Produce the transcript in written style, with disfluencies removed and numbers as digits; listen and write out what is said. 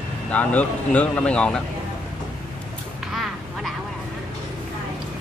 Đó, nước nó mới ngon đó. À, quá đã quá đã.